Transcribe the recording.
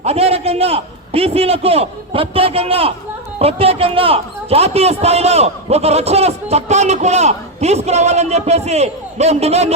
అదే రకంగా బీసీలకు ప్రత్యేకంగా జాతీయ స్థాయిలో ఒక రక్షణ చట్టాన్ని కూడా తీసుకురావాలని చెప్పేసి మేము డిమాండ్.